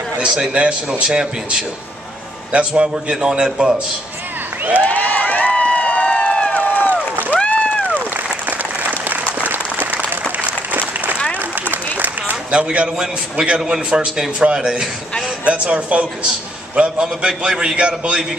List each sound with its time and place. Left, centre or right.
0.4 s a man's voice: right
4.8 s run: left
6.7 s crowd: left
7.4 s a sound: left
9.5 s applause: right
12.2 s a man's voice: right